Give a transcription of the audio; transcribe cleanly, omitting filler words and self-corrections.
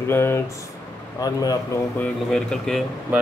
Students, आज मैं आप लोगों को एक न्यूमेरिकल के बारे।